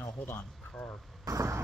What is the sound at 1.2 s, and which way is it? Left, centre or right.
Speech, right.